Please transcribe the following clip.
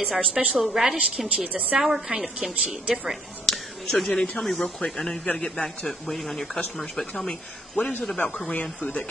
Is our special radish kimchi. It's a sour kind of kimchi, different. So Jenny, tell me real quick, I know you've got to get back to waiting on your customers, but tell me, what is it about Korean food that